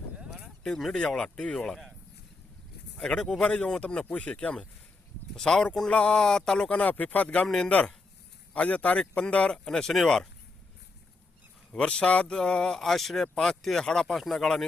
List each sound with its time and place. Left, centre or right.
0.2 s a sound: centre
0.6 s speech: centre
1.0 s speech: centre
3.0 s speech: centre
6.7 s speech: left
7.4 s speech: centre
8.5 s speech: left; by 10.2 s centre
11.7 s speech: left
14.2 s speech: centre